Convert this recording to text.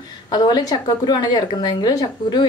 അതുപോലെ ചക്കക്കുരുവാണ് ചേർക്കുന്നതെങ്കിൽ ചക്കക്കുരു.